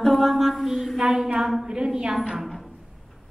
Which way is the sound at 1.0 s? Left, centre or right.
Centre.